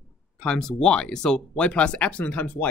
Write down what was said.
times y. So y plus epsilon times y.